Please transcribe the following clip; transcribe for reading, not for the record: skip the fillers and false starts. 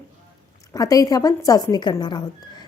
आता इथे आपण चाचणी करणार आहोत.